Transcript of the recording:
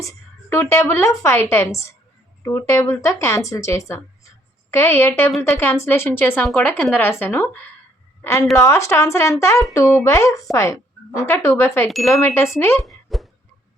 Two టేబుల్లో 5 times. Two టేబుల్తో cancel చేసాం. Okay, ఏ టేబుల్తో cancellation చేసాం కూడా కింద రాశాను. And last answer ఎంత? 2/5. ఇంకా 2/5 కిలోమీటర్స్ని.